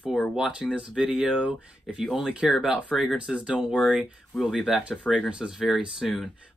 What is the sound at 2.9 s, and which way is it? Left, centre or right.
Speech, centre.